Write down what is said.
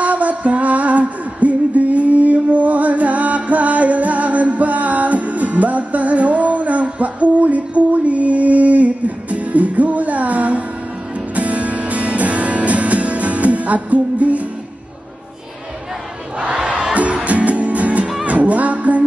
Mata, hindi mo na kailangan pang magtanong ng paulit-ulit. Ikaw lang. At kung di hawakan.